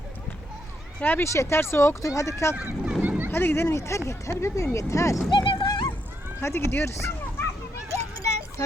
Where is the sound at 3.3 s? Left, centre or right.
Left.